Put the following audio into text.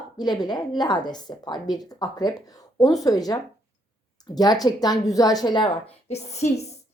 Bile bile lades yapar bir akrep. Onu söyleyeceğim. Gerçekten güzel şeyler var. Ve siz